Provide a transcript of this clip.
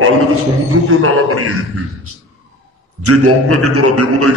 পারলে তো সমুদ্রকেও নালা বানিয়ে ফেলতিস। যে গঙ্গাকে তোরা দেবতা।